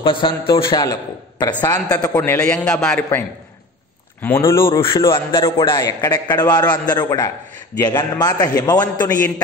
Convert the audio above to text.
సుఖ సంతోషాలకు, ప్రశాంతతకు నిలయంగా మారిపోయింది. మునులు ఋషులు అందరూ కూడా, ఎక్కడెక్కడ వారు అందరూ కూడా జగన్మాత హిమవంతుని ఇంట